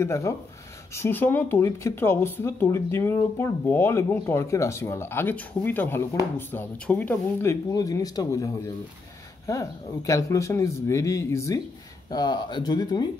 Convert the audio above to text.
দেখো, সুষম তড়িৎ ক্ষেত্রে অবস্থিত তড়িৎ দ্বিমেরুর ওপর বল এবং টর্কের রাশিমালা। আগে ছবিটা ভালো করে বুঝতে হবে, ছবিটা বুঝলেই পুরো জিনিসটা বোঝা হয়ে যাবে। হ্যাঁ, calculation is very easy যদি তুমি।